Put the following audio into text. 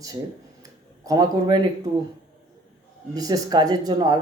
ক্ষমা করবেন, একটু বিশেষ কাজের জন্য।